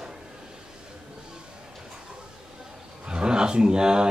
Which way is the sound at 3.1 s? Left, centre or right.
Right.